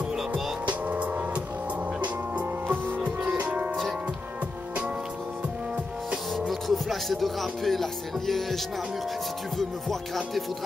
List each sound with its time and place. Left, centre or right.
0.3 s music: right
3.4 s music: right
6.5 s music: centre
7.2 s speech: centre
9.6 s speech: centre